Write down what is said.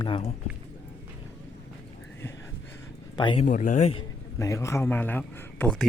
หนาว ไปให้หมดเลย ไหนก็เข้ามาแล้ว ปกติ